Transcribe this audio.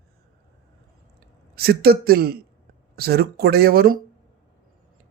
சித்தத்தில் செருக்குடையவரும்.